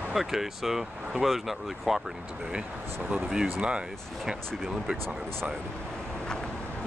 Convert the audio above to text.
Okay, so the weather's not really cooperating today, so although the view's nice, you can't see the Olympics on the other side.